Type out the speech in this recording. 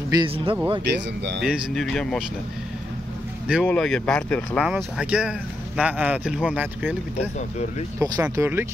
Benzinda bu, aka. Benzinda. Benzinda yurgan mashina. Devorlarga barter qilamiz. Aka, telefonni aytib qo'yaylik bitta. 94lik. 94lik.